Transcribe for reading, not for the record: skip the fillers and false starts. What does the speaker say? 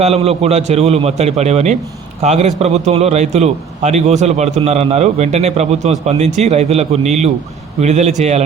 కాలంలో కూడా చెరువులు మత్తడి పడేవని, కాంగ్రెస్ ప్రభుత్వంలో రైతులు అరిగోసలు పడుతున్నారన్నారు. వెంటనే ప్రభుత్వం స్పందించి రైతులకు నీళ్లు విడుదల చేయాలని.